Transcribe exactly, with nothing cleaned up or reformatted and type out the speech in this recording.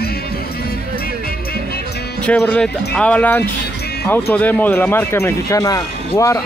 Chevrolet Avalanche, auto demo de la marca mexicana War.